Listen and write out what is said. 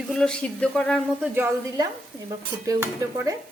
এগুলো সিদ্ধ করার মতো জল দিলাম। এবার ফুটে উঠলে পরে।